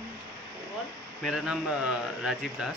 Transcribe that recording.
मेरा नाम राजीव दास।